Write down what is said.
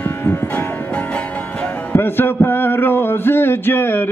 Pesew perozi.